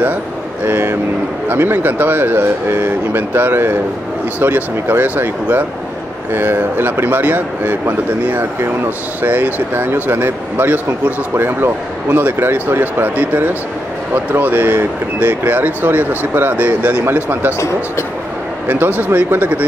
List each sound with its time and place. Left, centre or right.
1.5 s speech: right
9.2 s speech: right
17.0 s speech: right
18.7 s speech: right